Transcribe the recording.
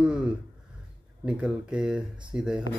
निकल के सीधे।